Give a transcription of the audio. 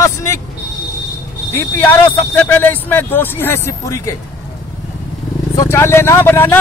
प्रशासनिक डीपीआरओ सबसे पहले इसमें दोषी हैं शिवपुरी के। शौचालय ना बनाना।